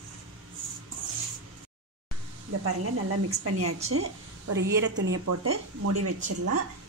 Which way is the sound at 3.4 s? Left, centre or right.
Right.